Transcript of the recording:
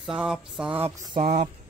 साँप, साँप, साँप।